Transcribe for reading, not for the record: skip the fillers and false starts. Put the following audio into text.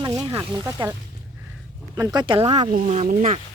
มันไม่หักมันก็จะลากลงมามันหนัก